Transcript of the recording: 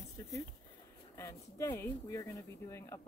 Institute, and today we are going to be doing a